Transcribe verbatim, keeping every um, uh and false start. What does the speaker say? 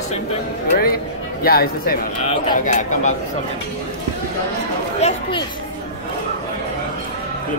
Same thing? Really? Yeah, it's the same. Okay, okay, I come back with something. Yes, please.